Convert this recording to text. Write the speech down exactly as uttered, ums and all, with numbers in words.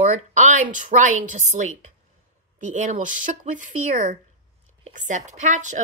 I'm trying to sleep. The animal shook with fear. Except Patch,